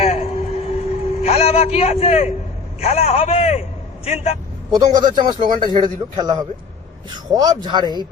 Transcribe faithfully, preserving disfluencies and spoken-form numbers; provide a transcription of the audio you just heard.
খেলা বাকি আছে, খেলা হবে, চিন্তা। প্রথম কথা হচ্ছে আমার স্লোগানটা ঝেড়ে দিল, খেলা হবে। সব ঝাড়ে এই।